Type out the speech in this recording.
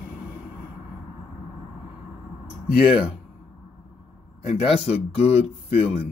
Yeah, and that's a good feeling.